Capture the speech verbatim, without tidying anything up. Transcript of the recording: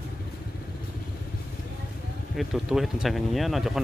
Cái tụi tôi hết tuần sang cái nhé nó cho con.